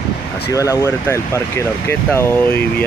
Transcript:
Así va la huerta del Parque de la Horqueta hoy.